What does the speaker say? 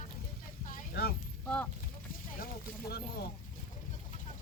Yang. Po. Yang, picturean mo.